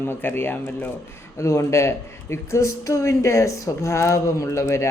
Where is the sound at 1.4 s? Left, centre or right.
Left.